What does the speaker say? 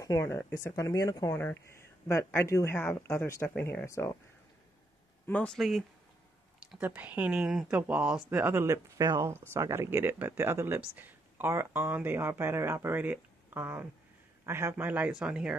corner. It's going to be in a corner, but I do have other stuff in here. So mostly the painting, the walls, the other lip fell, so I got to get it. But the other lips are on. They are battery operated. I have my lights on here.